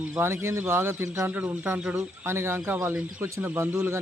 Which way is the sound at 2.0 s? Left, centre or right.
Right.